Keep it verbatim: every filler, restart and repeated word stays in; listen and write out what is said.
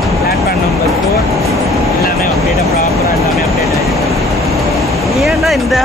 Platform number four எல்லாமே அப்டேட்டாக ப்ராப்பராக எல்லாமே அப்டேட் ஆகிருக்கு. நீ ஏன்டா இந்த?